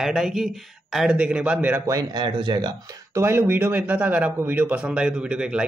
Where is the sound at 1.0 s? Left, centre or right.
Centre.